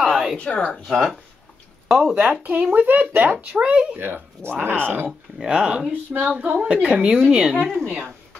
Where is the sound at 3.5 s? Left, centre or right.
Right.